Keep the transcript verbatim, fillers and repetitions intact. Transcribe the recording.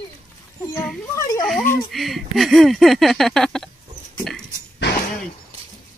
எம்மாடியோ.